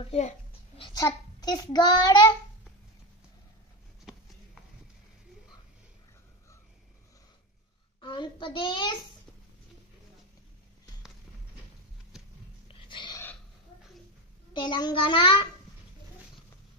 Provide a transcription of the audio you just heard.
Chhattisgarh, Andhra Pradesh, Telangana.